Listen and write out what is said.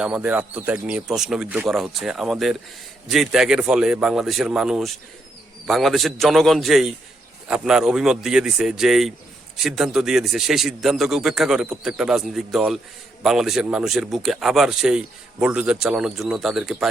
আমাদের আত্মত্যাগ নিয়ে প্রশ্নবিদ্ধ করা হচ্ছে। আমাদের যেই ত্যাগের ফলে বাংলাদেশের মানুষ, বাংলাদেশের জনগণ যেই আপনার অভিমত দিয়ে দিছে, যেই সিদ্ধান্ত দিয়ে দিছে, সেই সিদ্ধান্তকে উপেক্ষা করে প্রত্যেকটা রাজনৈতিক দল বাংলাদেশের মানুষের বুকে আবার সেই বুলডোজার চালানোর জন্য তাদেরকে।